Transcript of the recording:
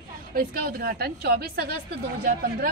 और इसका उद्घाटन 24 अगस्त 2015।